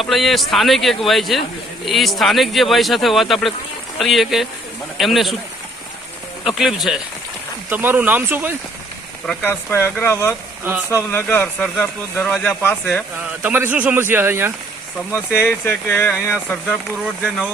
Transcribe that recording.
આપણે અહીંયા સ્થાનિક એક ભાઈ છે, એ સ્થાનિક જે ભાઈ સાથે વાત આપણે કરીએ કે એમને શું તકલીફ છે. તમારું નામ શું ભાઈ? પ્રકાશભાઈ અગ્રાવત, ઉત્સવનગર, સરદારપુર દરવાજા પાસે. તમારી શું સમસ્યા છે અહીંયા? સમસ્યા એ છે કે અહીંયા સરદારપુર રોડ જે નવો